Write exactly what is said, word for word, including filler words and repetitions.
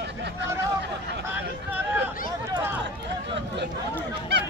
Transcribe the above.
It's not over. Time is not out.